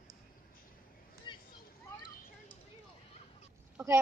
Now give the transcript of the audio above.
Okay.